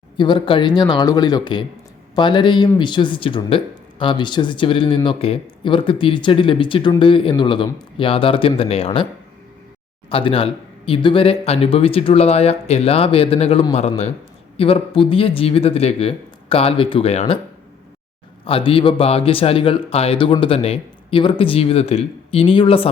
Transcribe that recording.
ഇവർ കഴിഞ്ഞ നാളുകളിലൊക്കെ പലരെയും വിശ്വസിച്ചിട്ടുണ്ട്. ആ വിശ്വസിച്ചവരിൽ നിന്നൊക്കെ ഇവർക്ക് തിരിച്ചടി ലഭിച്ചിട്ടുണ്ട് എന്നുള്ളതും യാഥാർത്ഥ്യം തന്നെയാണ്. അതിനാൽ ഇതുവരെ അനുഭവിച്ചിട്ടുള്ളതായ എല്ലാ വേദനകളും മറന്ന് ഇവർ പുതിയ ജീവിതത്തിലേക്ക് കാൽ വയ്ക്കുകയാണ്. അതീവ ഭാഗ്യശാലികൾ ആയതുകൊണ്ട് തന്നെ ഇവർക്ക് ജീവിതത്തിൽ ഇനിയുള്ള